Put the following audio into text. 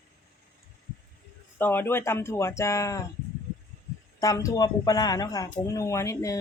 ต่อด้วยตำถั่วจ้า ตำถั่วปูปลาร้าเนาะค่ะผงนัวนิดนึง